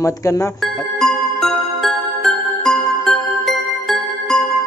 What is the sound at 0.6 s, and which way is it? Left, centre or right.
Music, centre.